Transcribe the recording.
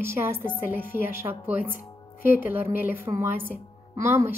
Și astăzi să le fie așa poți, fetelor mele frumoase, mamă.